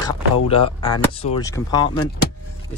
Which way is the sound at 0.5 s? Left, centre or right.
Centre.